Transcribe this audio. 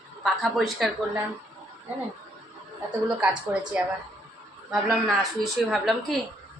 পাখা পরিষ্কার করলাম, জানেন এতগুলো কাজ করেছি। আবার ভাবলাম না, শুয়ে শুয়ে ভাবলাম কি।